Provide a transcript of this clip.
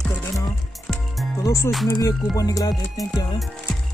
कर देना। तो दोस्तों इसमें भी एक कूपन निकला है, देखते हैं क्या है।